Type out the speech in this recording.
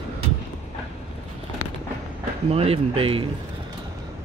Might even be.